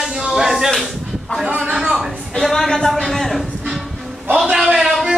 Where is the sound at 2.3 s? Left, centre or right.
Centre.